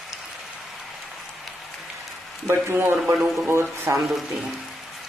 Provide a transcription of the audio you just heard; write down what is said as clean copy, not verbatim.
बच्चों और बड़ों को बहुत पसंद होती हैं।